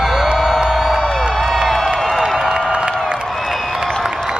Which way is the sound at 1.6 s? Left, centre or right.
Centre.